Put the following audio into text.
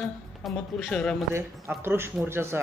अहमदपूर शहरामध्ये आक्रोश मोर्चाचा.